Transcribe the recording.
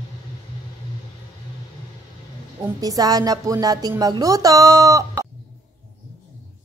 Umpisahan na po nating magluto!